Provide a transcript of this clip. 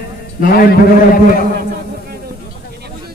Now in favor of.